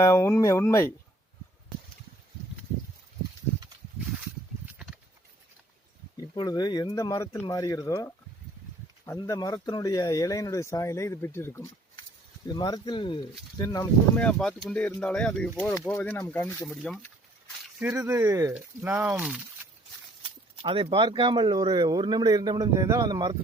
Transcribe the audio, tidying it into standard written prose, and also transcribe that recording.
உண்மை. இப்பொழுது எந்த மரத்தில் மாறுகிறதோ அந்த மரத்தினுடைய இலையினுடைய சாயலை இது பெற்றிருக்கும். இது மரத்தில் நாம் கூர்மையாக பார்த்து கொண்டே இருந்தாலே அது போவதை நாம் கவனிக்க முடியும். சிறிது நாம் அதை பார்க்காமல் ஒரு நிமிடம் 2 நிமிடம் செய்தால் அந்த மரத்தில்.